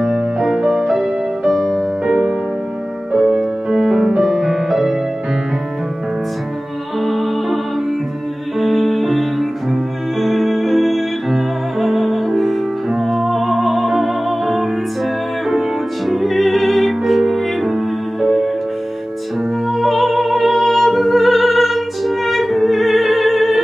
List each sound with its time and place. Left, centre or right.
0.0 s music: centre
2.0 s music: centre
4.2 s music: centre
7.0 s music: centre
8.5 s music: centre
16.1 s music: centre
19.7 s music: centre